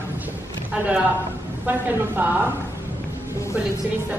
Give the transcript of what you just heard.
Allora, qualche anno fa un collezionista